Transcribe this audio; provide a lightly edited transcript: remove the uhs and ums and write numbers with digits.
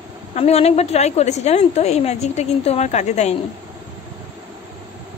আমি অনেকবার ট্রাই করেছি জানেন তো, এই ম্যাজিকটা কিন্তু আমার কাজে দেয়নি।